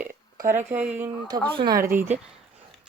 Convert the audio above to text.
Karaköy'ün tapusu neredeydi?